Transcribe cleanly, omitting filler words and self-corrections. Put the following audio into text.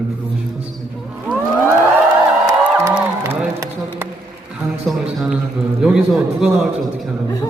부르고 싶었습니다. 이 말조차도 가능성을 제한하는 거예요. 여기서 누가 나올지 어떻게 알아, 그죠?